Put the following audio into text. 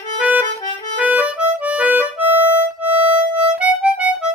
(no speech)